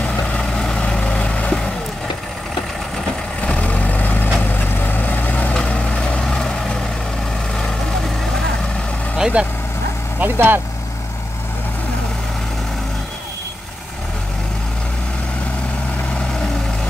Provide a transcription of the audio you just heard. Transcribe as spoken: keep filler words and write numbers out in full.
Rajib Dar, Rajib Dar.